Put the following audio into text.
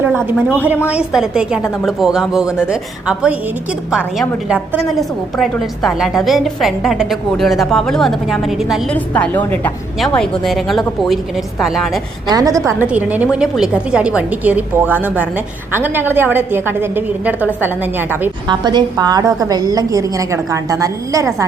അതിമനോഹരമായ സ്ഥലത്തേക്കാണ് നമ്മൾ പോകാൻ പോകുന്നത്. അപ്പോൾ എനിക്കിത് പറയാൻ പറ്റില്ല, അത്ര നല്ല സൂപ്പറായിട്ടുള്ളൊരു സ്ഥലമാണ്. അത് എന്റെ ഫ്രണ്ടാണ് എന്റെ കൂടെയുള്ളത്. അപ്പോൾ അവൾ വന്നപ്പോൾ ഞാൻ പറഞ്ഞു, നല്ലൊരു സ്ഥലമുണ്ട് കേട്ടോ, ഞാൻ വൈകുന്നേരങ്ങളിലൊക്കെ പോയിരിക്കുന്ന ഒരു സ്ഥലമാണ്. ഞാനത് പറഞ്ഞ് തീരണേന് മുന്നേ പുള്ളിക്കാരത്തി ചാടി വണ്ടി കയറി പോകാമെന്നും പറഞ്ഞ് അങ്ങനെ ഞങ്ങളത് അവിടെ എത്തിയേക്കാണ്ട്. എന്റെ വീടിന്റെ അടുത്തുള്ള സ്ഥലം തന്നെയാണ്. അപ്പോൾ അതേ പാടമൊക്കെ വെള്ളം കയറി ഇങ്ങനെ കിടക്കാണ്ട് നല്ല രസമാണ്.